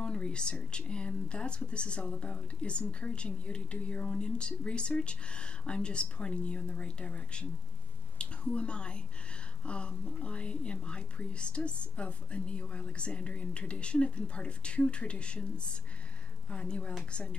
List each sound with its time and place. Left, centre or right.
0.0 s a woman's voice: centre